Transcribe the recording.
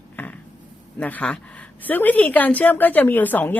นะคะ ซึ่งวิธีการเชื่อมก็จะมีอยู่2